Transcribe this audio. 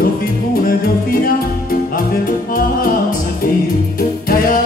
De-o fi bună, de-o fi rea, la fel am să fiu. De-aia.